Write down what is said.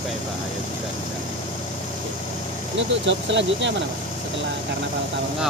Kayak bahaya juga di sana. Ini untuk job selanjutnya mana, Pak? Setelah Karnaval Tawang?